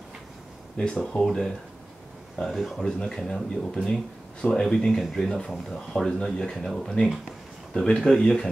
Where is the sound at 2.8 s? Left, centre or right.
Centre.